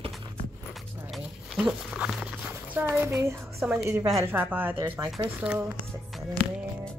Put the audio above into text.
Sorry. Sorry, it'd be so much easier if I had a tripod. There's my crystal. Stick that in there.